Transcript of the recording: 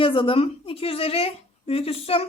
Yazalım. 2 üzeri büyük üssüm.